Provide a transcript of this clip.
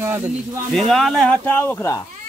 भिंगा नहीं, हटाओ ओकरा।